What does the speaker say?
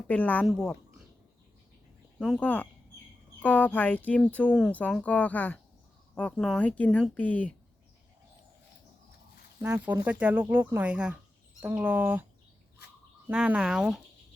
เป็นร้านบวบ น้องก็ กอไผ่กิมชุงสองกอค่ะ ออกหน่อให้กินทั้งปี หน้าฝนก็จะรกๆหน่อยค่ะ ต้องรอ หน้าหนาว